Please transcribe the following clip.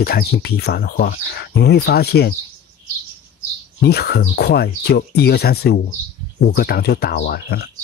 弹性疲乏的话，你会发现你很快就1、2、3、4、5，5个档就打完了。